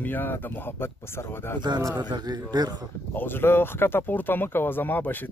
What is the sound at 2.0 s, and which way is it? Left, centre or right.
Speech, right.